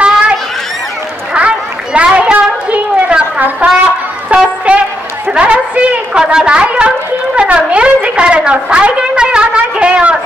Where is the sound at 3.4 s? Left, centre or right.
Right.